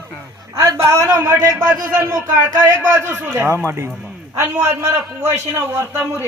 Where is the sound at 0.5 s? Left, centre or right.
Right.